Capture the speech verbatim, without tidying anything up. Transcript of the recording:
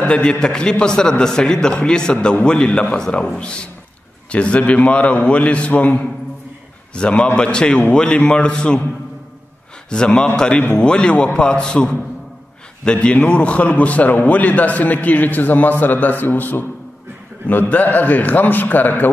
د دې تکلیف سره د سړي د خولې څخه د ولې لفظ راووځي چې زه بیماره ولې سوم، زما بچی ولې مړ سو، زما قریب ولې وفات سو، د دې نورو خلکو سره ولې داسې نه کېږي چې زما سره داسې وسو. نو دا هغې غم ښکاره.